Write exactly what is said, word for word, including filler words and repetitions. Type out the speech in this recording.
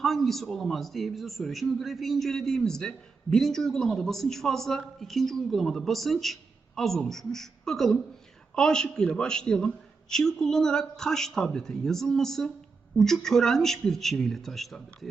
Hangisi olamaz diye bize soruyor. Şimdi grafiği incelediğimizde birinci uygulamada basınç fazla, ikinci uygulamada basınç az oluşmuş. Bakalım A şıkkıyla başlayalım. Çivi kullanarak taş tablete yazılması, ucu körelmiş bir çiviyle taş tablete.